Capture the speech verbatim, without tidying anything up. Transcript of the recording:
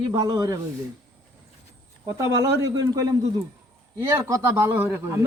কি ভালো হরে কইবে? কথা ভালো হরে কইন কইলাম দুদু। কি এর কথা ভালো হরে কইবে?